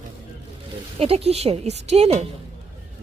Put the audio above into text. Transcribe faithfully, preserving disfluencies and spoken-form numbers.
এটা কিসের? স্টিলের?